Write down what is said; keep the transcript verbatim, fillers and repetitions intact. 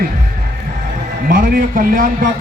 माननीय कल्याण का.